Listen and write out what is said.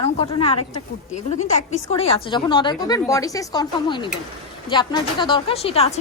কটনে আরেকটা কুর্তি, এগুলো কিন্তু এক পিস করেই আছে। যখন অর্ডার করবেন body size confirm হয়ে নেবেন যে আপনার যেটা দরকার সেটা আছে।